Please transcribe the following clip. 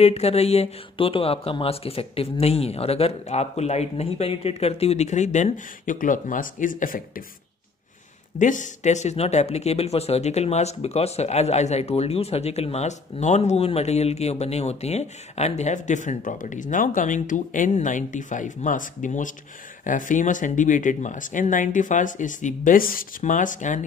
कर रही है तो आपका मास्क इफेक्टिव नहीं है, और अगर आपको लाइट नहीं पेनिट्रेट करती हुई दिख रही, then your cloth mask is effective. This test is not applicable for surgical mask because as I told you, surgical mask non-woven material के बने होते हैं and they have different properties. Now coming to N95 mask, the most famous and debated mask. N95 is the best mask and